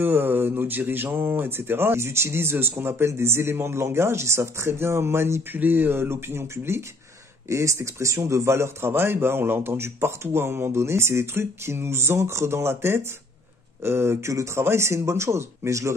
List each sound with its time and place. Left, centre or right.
0.0 s a man's voice: right